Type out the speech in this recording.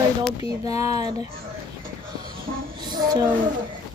Don't be bad. So.